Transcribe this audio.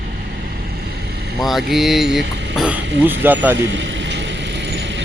मागे एक ऊस जात आलेली.